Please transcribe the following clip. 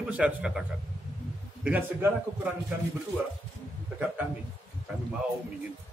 Saya harus katakan, dengan segala kekurangan kami berdua, tekad kami mau ingin.